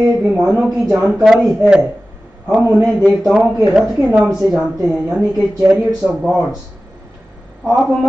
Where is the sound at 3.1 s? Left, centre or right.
Centre.